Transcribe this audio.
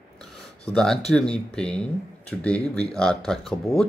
So the anterior knee pain, today we are talk about.